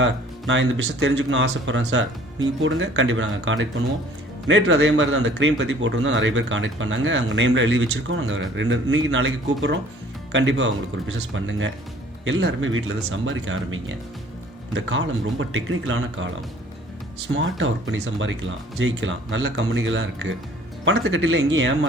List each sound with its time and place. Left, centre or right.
0.0 s speech: right
12.2 s speech: right
17.3 s speech: right